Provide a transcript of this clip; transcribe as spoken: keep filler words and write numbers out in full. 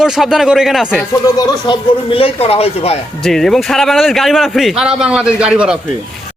সব ধরনের গরু এখানে আছে। ছোট বড় সব গরু মিলেই করা হয়েছে ভাই। জি, এবং সারা বাংলাদেশ গাড়ি ভাড়া ফ্রি। সারা বাংলাদেশ গাড়ি ভাড়া ফ্রি।